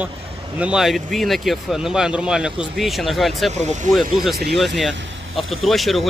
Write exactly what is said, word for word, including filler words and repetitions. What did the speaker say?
Немає відбійників, немає нормальних узбіч. На жаль, це провокує дуже серйозні автотрощі.